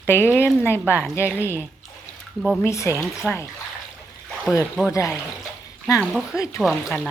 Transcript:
เต็มในบ้านยายลี บ่มีแสงไฟ เปิดบ่ได้ น้ำบ่เคยท่วมขนาด